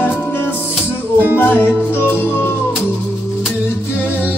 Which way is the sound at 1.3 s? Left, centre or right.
Left.